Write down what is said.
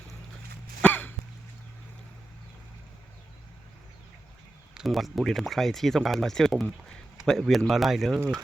จังหวัดบุรีรัมย์ใครที่ต้องการมาเที่ยวชม แวะเวียนมาได้เด้อ